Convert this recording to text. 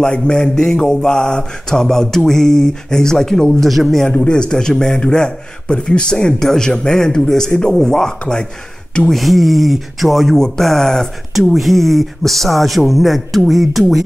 Like Mandingo vibe, talking about do he, and he's like, you know, does your man do this? Does your man do that? But if you saying, does your man do this, it don't rock. Like, do he draw you a bath? Do he massage your neck? Do he, do he?